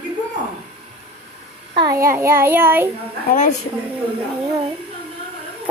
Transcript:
Ay ay ay ay. Hemen şu. Ay ay.